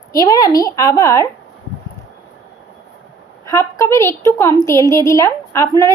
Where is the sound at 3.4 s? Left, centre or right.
Centre.